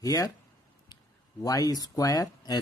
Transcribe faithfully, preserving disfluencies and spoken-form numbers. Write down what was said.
Here y square as